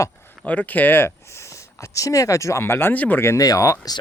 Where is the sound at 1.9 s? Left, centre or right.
Left.